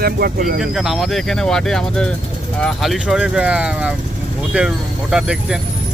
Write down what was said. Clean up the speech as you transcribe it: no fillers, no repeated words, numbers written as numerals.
তিনজন কেন, আমাদের এখানে ওয়ার্ডে আমাদের হালিশহরের ভোটার দেখছেন।